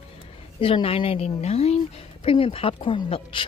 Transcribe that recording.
These are $9.99. Premium popcorn milk.